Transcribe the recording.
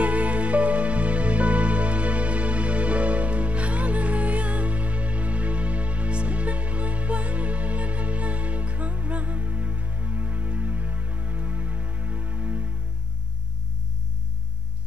ฮาเลลูยา ทรงเป็นความหวังและกำลังของเรา